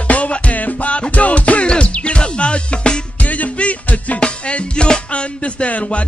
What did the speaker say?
over and pop your tweeters. Get up out your seat, give your feet a treat, and you'll understand why.